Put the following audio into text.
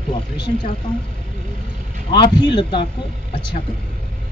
Cooperation चाहता हूँ। आप ही लद्दाख को अच्छा करो।